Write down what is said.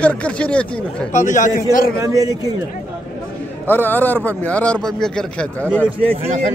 كرشي ريتين. قضية 400 اللي كاينه. أرى 400، أرى 400 كركات. 32.